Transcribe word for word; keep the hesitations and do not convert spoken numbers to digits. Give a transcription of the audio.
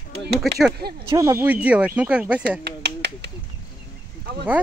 Ну-ка, что она будет делать? Ну-ка, Вася.